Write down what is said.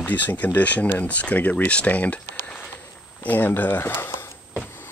Decent condition, and it's going to get restained. And